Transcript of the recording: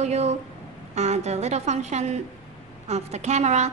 You the little function of the camera.